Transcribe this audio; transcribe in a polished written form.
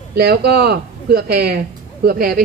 แล้วก็เผื่อแผ่ไป